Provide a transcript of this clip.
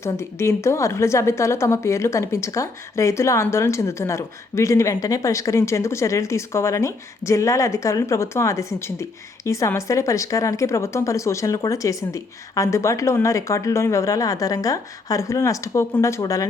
దీంతో అర్హుల జాబితాలో తమ పేర్లు కనిపించక రైతులు ఆందోళన చెందుతున్నారు. వీటిని వెంటనే పరిష్కరించేందుకు చర్యలు తీసుకోవాలని జిల్లాల అధికారులను ప్రభుత్వం ఆదేశించింది. ఈ సమస్యల పరిష్కారానికి ప్రభుత్వం పలు సూచనలు కూడా చేసింది. అందుబాటులో ఉన్న రికార్డుల్లోని వివరాల ఆధారంగా అర్హులు నష్టపోకుండా చూడాలని.